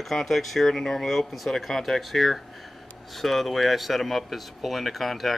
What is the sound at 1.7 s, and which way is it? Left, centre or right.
Speech, centre.